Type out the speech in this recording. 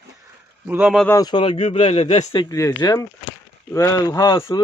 Budamadan sonra gübreyle destekleyeceğim ve hasılı.